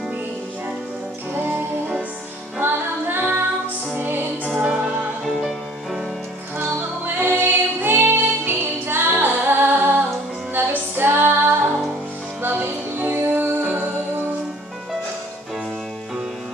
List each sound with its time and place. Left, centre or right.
2.6 s music: right
4.6 s music: centre
7.1 s music: right
10.5 s female singing: right
12.4 s music: right